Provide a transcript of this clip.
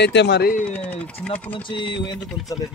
అయితే మరి చిన్నప్పటి నుంచి ఎందుకు ఉంచలేదు?